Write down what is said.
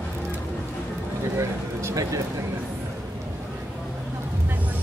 Get ready for the check-in.